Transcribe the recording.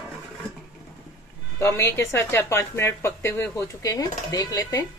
तो हम एक के साथ 4-5 मिनट पकते हुए हो चुके हैं, देख लेते हैं।